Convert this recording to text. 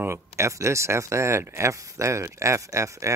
F this, F that, F that, F, F, F.